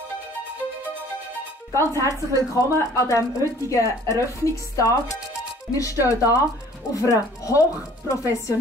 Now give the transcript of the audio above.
Ganz herzlich willkommen an diesem heutigen Eröffnungstag. Wir stehen hier auf einer hochprofessionellen